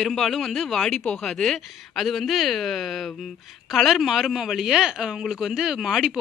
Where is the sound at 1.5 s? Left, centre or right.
Centre.